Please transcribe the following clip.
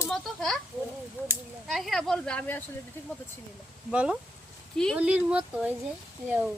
মতো। হ্যাঁ হ্যাঁ হ্যাঁ বলবে, আমি আসলে ঠিক মতো চিনি না। বলো। কি? হোলির মতো, এই যে।